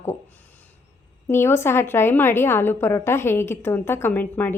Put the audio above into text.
ನೀವು ಸಹ ಟ್ರೈ ಮಾಡಿ ಆಲೂ ಪರೋಟ ಹೇಗಿತ್ತು ಅಂತ ಕಮೆಂಟ್ ಮಾಡಿ.